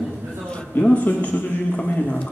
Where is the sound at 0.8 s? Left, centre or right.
Left.